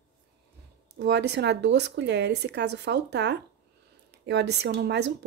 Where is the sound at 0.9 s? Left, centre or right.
Right.